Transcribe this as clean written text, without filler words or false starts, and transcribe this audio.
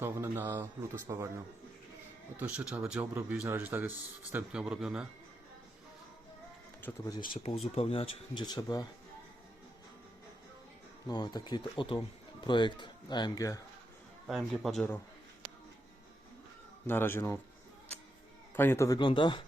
Na lutospawarnią. A to jeszcze trzeba będzie obrobić, na razie tak jest wstępnie obrobione. Trzeba to będzie jeszcze pouzupełniać, gdzie trzeba. No i taki to oto projekt AMG Pajero. Na razie no fajnie to wygląda.